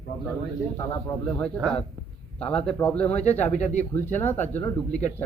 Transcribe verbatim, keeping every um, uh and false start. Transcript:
Problem হয়েছে, তালা problem হয়েছে, তালাতে প্রবলেম হয়েছে, চাবিটা দিয়ে খুলছে না, তার জন্য ডুপ্লিকেট।